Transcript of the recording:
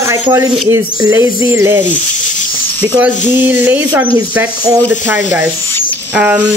I call him is Lazy Larry because he lays on his back all the time, guys.